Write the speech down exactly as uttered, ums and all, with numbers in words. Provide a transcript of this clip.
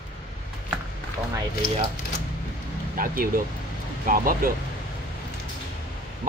Con này thì đảo chiều được, cò bóp được.